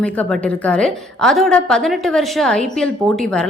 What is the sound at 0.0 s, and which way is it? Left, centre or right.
A woman's voice, centre.